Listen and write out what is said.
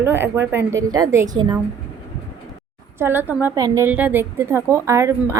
একবার প্যান্ডেলটা দেখে নাও। চলো তোমরা প্যান্ডেলটা দেখতে থাকো। আর।